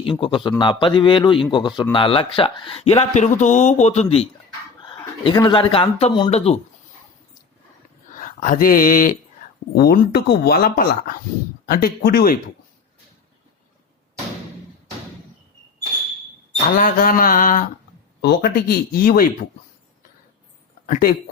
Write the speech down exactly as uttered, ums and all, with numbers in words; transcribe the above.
ఇంకొక సున్నా పదివేలు, ఇంకొక సున్నా లక్ష, ఇలా పెరుగుతూ పోతుంది. ఇక దానికి అంతం ఉండదు. అదే ఒంటుకు వలపల అంటే కుడివైపు, అలాగాన ఒకటికి ఈ వైపు అంటే.